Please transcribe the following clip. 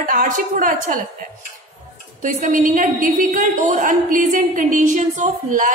But hardship थोड़ा अच्छा लगता है। तो इसका मीनिंग है डिफिकल्ट और unpleasant conditions of life.